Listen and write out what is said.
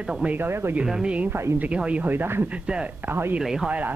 讀未夠一個月啦，咁已經發現自己可以去得，即係可以離開啦。